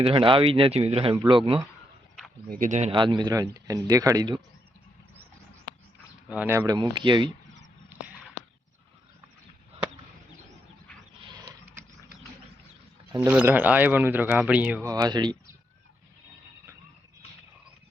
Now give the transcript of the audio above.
મિત્રો આવી જ નથી મિત્રો બ્લોગમાં. મેં કીધું એને આજ મિત્રો એને દેખાડી દઉં. આને આપણે મૂકી આવી. અને મિત્રો આ એ પણ મિત્રો ગાભણી વાસળી.